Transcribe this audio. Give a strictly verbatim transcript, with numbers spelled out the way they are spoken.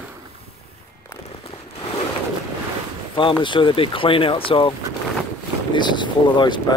Farmers do their big clean out, so this is full of those bags.